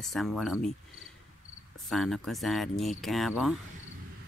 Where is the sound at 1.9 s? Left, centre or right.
Centre.